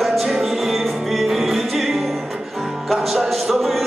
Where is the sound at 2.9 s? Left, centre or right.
Centre.